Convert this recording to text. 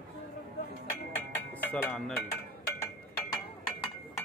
الصلاة على النبي.